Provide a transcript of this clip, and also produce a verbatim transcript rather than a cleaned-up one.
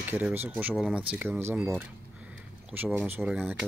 Kerak bo'lsa, qo'sha balon mototsiklimiz ham bor. Qo'sha balon so'ragan.